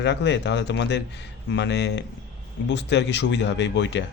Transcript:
রাখলে তাহলে তোমাদের মানে বুঝতে আর কি সুবিধা হবে এই বইটা।